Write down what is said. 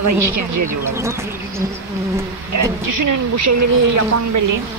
Da işkence ediyorlar. Evet, düşünün, bu şeyleri yapan belli.